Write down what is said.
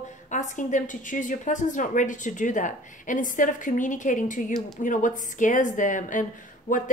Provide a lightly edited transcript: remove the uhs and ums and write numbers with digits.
asking them to choose, your person's not ready to do that. And instead of communicating to you, you know, what scares them and what